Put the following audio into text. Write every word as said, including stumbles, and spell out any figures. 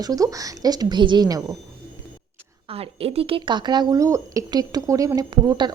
শুধু জাস্ট ভেজেই নেব। আর এদিকে কাঁকড়াগুলো একটু একটু করে, মানে পুরোটা।